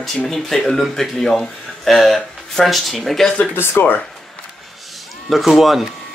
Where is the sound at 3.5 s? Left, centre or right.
Left.